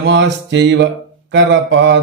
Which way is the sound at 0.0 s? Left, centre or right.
Right.